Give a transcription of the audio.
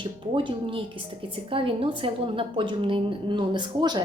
Подіумні, якісь такі цікаві. Ну, цей лонг на подіумний, ну, не схоже.